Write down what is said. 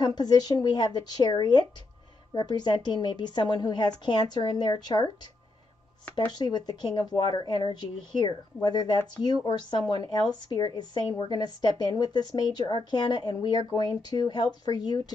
Position, we have the Chariot, representing maybe someone who has Cancer in their chart, especially with the King of Water energy here. Whether that's you or someone else, Spirit is saying we're going to step in with this major arcana and we are going to help for you to